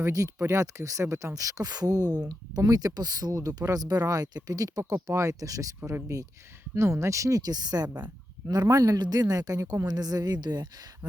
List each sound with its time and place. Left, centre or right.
0.0 s a woman's voice: right
8.0 s a sound: right
8.6 s a woman's voice: right